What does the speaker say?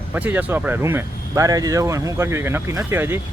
પછી જશું આપણે રૂમે. બારે હજી જવું અને શું કર્યું કે નક્કી નથી હજી.